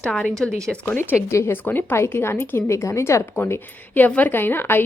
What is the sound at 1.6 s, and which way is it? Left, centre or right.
A woman's voice, left.